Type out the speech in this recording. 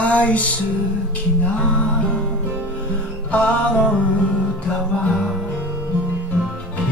大好きなあの歌は。